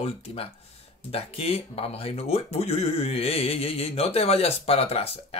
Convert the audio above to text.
Última de aquí, vamos a irnos. Uy, uy, uy, uy, uy, ey, ey, ey, no te vayas para atrás.